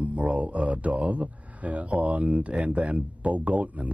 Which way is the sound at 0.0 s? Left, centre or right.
Right.